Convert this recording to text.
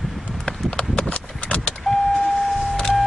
(no speech)